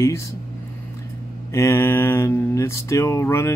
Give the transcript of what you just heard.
And it's still running.